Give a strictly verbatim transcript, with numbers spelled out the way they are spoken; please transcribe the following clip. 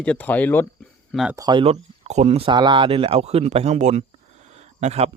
จะถอยรถนะถอยรถขนศาลาเนี่ยแหละเอาขึ้นไปข้างบน นะครับ